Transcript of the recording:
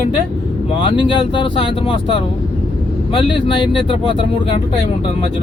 అంటే మార్నింగ్ వెళ్తారు, సాయంత్రం వస్తారు, మళ్ళీ నైట్ నిద్రపోతారు. 3 గంటల టైం ఉంటుంది మధ్యలో.